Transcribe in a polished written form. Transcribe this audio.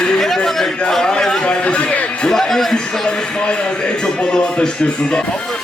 Ekmekler, haydi kardeşim. Ulan en küçük adam İsmail Ağa'nızı en çok balığı taşıtıyorsunuz.